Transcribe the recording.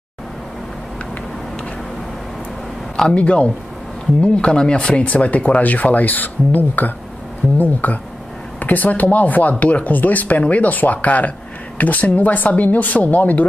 Amigão, nunca na minha frente você vai ter coragem de falar isso. Nunca. Nunca. Porque você vai tomar uma voadora com os dois pés no meio da sua cara que você não vai saber nem o seu nome durante